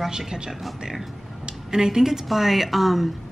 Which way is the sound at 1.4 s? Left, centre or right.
Right.